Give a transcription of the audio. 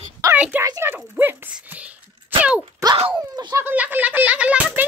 Alright, guys, you guys are wimps. Two, boom!